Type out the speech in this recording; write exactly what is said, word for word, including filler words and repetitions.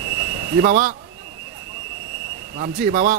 二百瓦，藍之二百瓦。